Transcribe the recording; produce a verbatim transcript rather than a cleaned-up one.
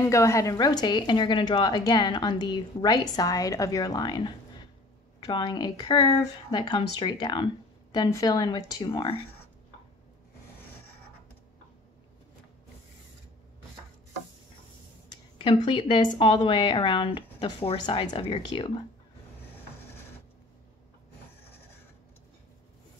Go ahead and rotate, and you're gonna draw again on the right side of your line, drawing a curve that comes straight down. Then fill in with two more. Complete this all the way around the four sides of your cube.